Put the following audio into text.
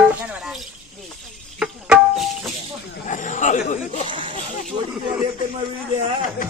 என்னடா? தெரியுமா விழுது?